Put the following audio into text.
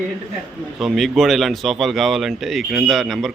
So మీకు కూడా ఇలాంటి సోఫాలు కావాలంటే ఈ క్రింద నెంబర్.